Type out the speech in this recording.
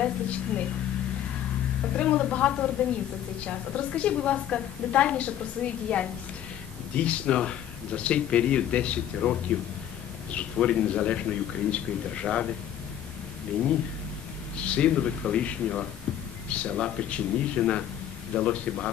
Безліч книг. Отримали багато орденів за цей час. От розкажіть, будь ласка, детальніше про свою діяльність. Дійсно, за цей період 10 років з утворення незалежної української держави мені, синові колишнього села Печеніжина, вдалося багато.